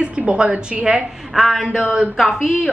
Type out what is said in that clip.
इसकी बहुत अच्छी है एंड काफ़ी।